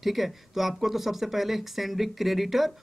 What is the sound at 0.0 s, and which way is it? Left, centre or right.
Speech, centre.